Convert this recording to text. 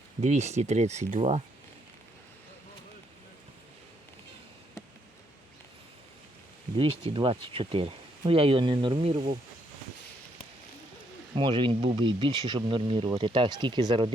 232. 224. Ну, я його не нормірував. Може, він був би і більший, щоб нормірувати. Так, скільки зародив.